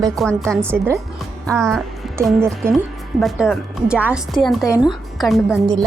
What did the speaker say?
ಬೇಕು ಅಂತ ಅನಿಸಿದರೆ ತಿಂದಿರ್ತೀನಿ. ಬಟ್ ಜಾಸ್ತಿ ಅಂತ ಏನು ಕಂಡು ಬಂದಿಲ್ಲ.